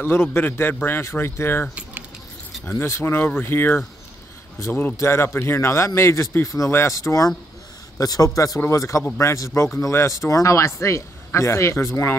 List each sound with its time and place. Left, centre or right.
0.0 s speech: left